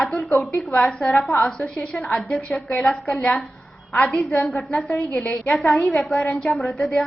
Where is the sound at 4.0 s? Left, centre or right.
Left.